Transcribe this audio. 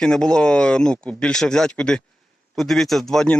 Не було, ну, більше взяти куди. Тут дивіться, 2 дні.